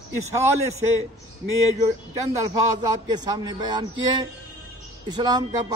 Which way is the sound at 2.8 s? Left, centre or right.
Centre.